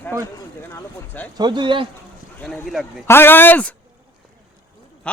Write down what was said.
Hi guys.